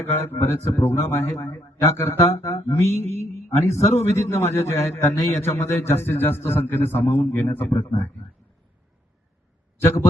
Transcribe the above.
काळात बरेचसे प्रोग्राम आहेत, त्याकरता मी आणि सर्व विधिज्ञ माझे जे आहेत त्यांनाही याच्यामध्ये जास्तीत जास्त संख्येने सामावून घेण्याचा प्रयत्न आहे. जगभर.